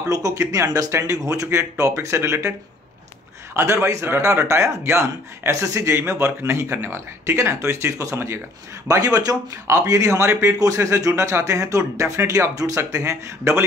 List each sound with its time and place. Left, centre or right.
0.1 s speech: right
3.5 s a man's voice: right